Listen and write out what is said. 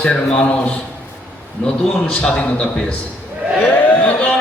মানুষ নতুন স্বাধীনতা পেয়েছে, নতুন।